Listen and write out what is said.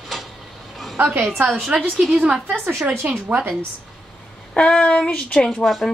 Okay, Tyler, should I just keep using my fist or should I change weapons? You should change weapons.